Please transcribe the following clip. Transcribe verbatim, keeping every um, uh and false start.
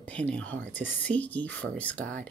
Repentant heart, to seek ye first God.